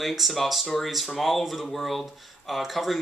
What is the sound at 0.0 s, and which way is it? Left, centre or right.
Speech, centre.